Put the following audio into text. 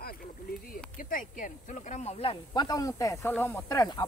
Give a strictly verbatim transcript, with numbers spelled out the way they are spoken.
Ah, que la policía. ¿Qué ustedes quieren? Solo queremos hablar. ¿Cuántos son ustedes? Solo somos tres. Ah,